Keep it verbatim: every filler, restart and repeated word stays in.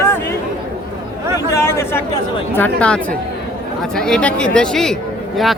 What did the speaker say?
চারটা আছে। আচ্ছা, এটা কি দেশি? ইয়া।